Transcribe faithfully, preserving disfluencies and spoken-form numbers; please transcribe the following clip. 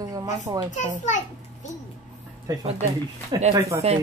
Does a microwave taste? Tastes like feet. Tastes like that, fish. That's the same.